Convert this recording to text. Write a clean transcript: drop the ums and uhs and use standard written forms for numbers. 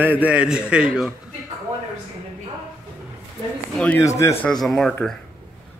There you go. The corner's gonna be. Let me see. We'll use this as a marker.